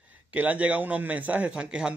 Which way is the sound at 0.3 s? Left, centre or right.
Right.